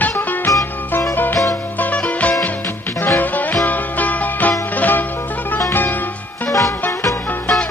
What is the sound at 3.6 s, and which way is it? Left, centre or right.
Music, left.